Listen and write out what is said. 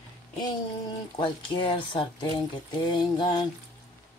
En cualquier sartén que tengan.